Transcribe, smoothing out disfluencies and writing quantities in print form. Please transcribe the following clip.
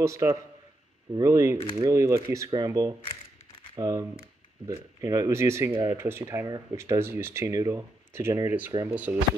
Stuff. Really, really lucky scramble. You know, it was using a Twisty Timer, which does use TNoodle to generate its scramble, so this